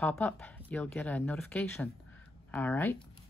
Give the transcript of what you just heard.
Pop up. You'll get a notification. All right.